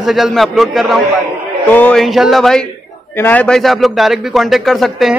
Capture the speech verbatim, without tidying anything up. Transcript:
से जल्द मैं अपलोड कर रहा हूँ। तो इंशाल्लाह भाई इनायत भाई से आप लोग डायरेक्ट भी कांटेक्ट कर सकते हैं।